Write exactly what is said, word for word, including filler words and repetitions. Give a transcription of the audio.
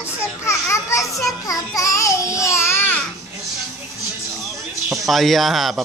是帕不是papaya。 Papaya 哈。